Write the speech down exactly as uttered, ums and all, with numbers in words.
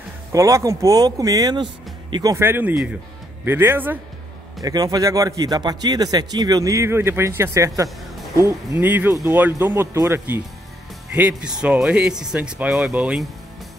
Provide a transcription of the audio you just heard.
Coloca um pouco menos e confere o nível, beleza? É o que nós vamos fazer agora aqui, dá partida certinho, vê o nível e depois a gente acerta o nível do óleo do motor aqui. Repsol, esse sangue espanhol é bom, hein?